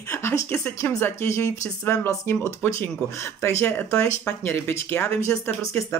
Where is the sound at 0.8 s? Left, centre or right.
Left.